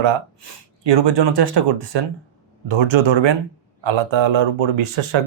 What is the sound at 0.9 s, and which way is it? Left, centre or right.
Speech, right.